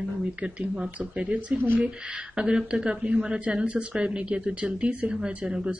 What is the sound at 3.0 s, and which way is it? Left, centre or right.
Speech, right.